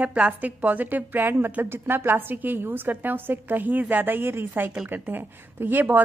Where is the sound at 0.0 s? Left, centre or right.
Right.